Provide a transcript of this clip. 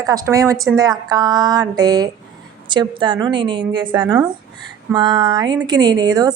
కష్టమేం వచ్చింది అక్క అంటే చెప్తాను నేను ఏం చేశాను. మా ఆయనకి నేను ఏదో.